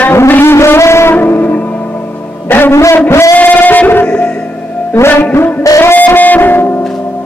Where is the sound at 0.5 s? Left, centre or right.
Left.